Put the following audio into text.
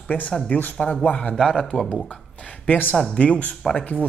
Peça a Deus para guardar a tua boca. Peça a Deus para que